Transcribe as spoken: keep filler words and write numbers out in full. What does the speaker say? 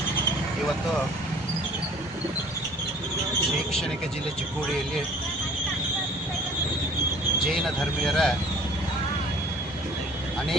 ಇವತ್ತು ಶೈಕ್ಷಣಿಕ ಜಿಲ್ಲೆ ಚಿಕ್ಕೋಡಿಯಲ್ಲಿ ಜೈನ ಧರ್ಮೀಯರ ಅನೇಕ.